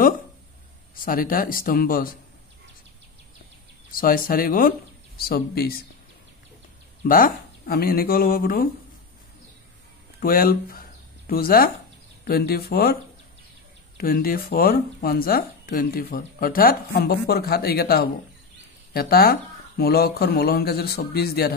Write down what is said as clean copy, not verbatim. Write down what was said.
চাৰিটা স্তম্ভ, 6 4 গুণ 24। বা আমি এনেকৈ ল'ব পাৰোঁ, 12 2 za 24, 24 1 za 24। অৰ্থাৎ সম্ভৱপৰ ঘাত এইকেইটা হ'ব। এটা মৌল অক্ষৰ মৌল সংখ্যা যদি 24 দিয়া।